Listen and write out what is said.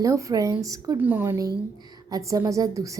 Hello friends, good morning. आजचा माझा दुसरा.